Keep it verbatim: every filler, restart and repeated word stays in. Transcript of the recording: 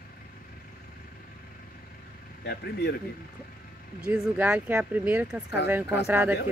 É a primeira aqui. Diz o Galho que é a primeira cascavel encontrada aqui.